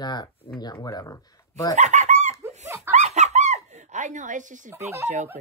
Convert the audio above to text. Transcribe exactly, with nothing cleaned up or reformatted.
That, yeah, whatever. But I know, it's just a big joke.